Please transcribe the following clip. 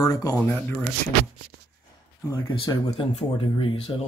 Vertical in that direction. And like I said, within 4 degrees, it'll